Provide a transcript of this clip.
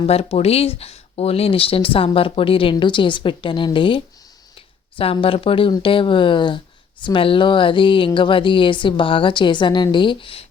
సాంబార్ పొడి, only instant sambar పొడి రెండు చేసి పెట్టానండి. సాంబార్ పొడి ఉంటే స్మెల్ అది ఇంగవ అది వేసి బాగా చేశానండి.